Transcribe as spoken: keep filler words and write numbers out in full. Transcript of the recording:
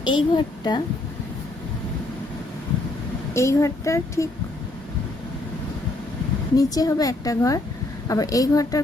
এই ঘরটা এই ঘরটার ঠিক নিচে হবে একটা ঘর, আবার এই ঘরটার।